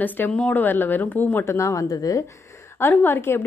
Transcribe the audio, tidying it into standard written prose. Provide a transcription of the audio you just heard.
ஸ்டெம்மோடு வரல, வெறும் பூ மட்டும்தான் வந்தது. அரும்பா இருக்கே எப்படி.